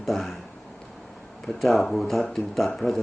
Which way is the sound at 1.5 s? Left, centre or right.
Centre.